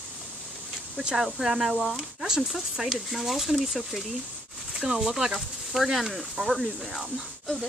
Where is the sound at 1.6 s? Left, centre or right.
Centre.